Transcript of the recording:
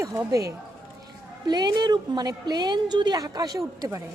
হবে প্লেনের মানে প্লেন যদি আকাশে উঠতে পারে।